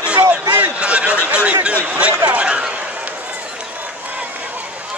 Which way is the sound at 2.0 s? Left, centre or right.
Right.